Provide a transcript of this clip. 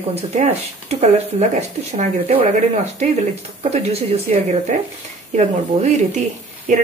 ಅನ್ಸುತ್ತೆ, ಅಷ್ಟು ಕಲರ್ಫುಲ್ ಆಗಿ ಅಷ್ಟು ಚೆನ್ನಾಗಿರುತ್ತೆ. ಒಳಗಡೆನೂ ಅಷ್ಟೇ ಇದರಲ್ಲಿ ಸಖತ್ತು ಜ್ಯೂಸಿ ಜ್ಯೂಸಿ ಆಗಿರುತ್ತೆ. ಇವಾಗ ನೋಡ್ಬೋದು ಈ ರೀತಿ.